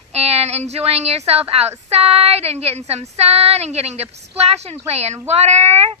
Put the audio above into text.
And enjoying yourself outside and getting some sun and getting to splash and play in water.